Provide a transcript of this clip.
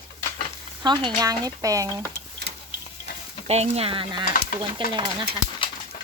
เฮาให้ย่างในแปลงหญ้านะสวนกันแล้วนะคะ